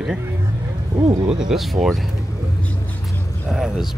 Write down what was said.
Ooh, look at this Ford. That is